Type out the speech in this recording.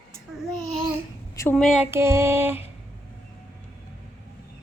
Chumea ke.